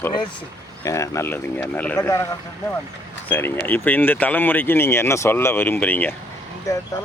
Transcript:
நல்லதுங்க, நல்லது. வெள்ளைக்காரன் காலத்துலேருந்தே வந்துட்டேன். சரிங்க. இப்போ இந்த தலைமுறைக்கு நீங்கள் என்ன சொல்ல விரும்புகிறீங்க? இந்த.